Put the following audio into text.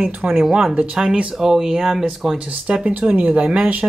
2021, the Chinese OEM is going to step into a new dimension.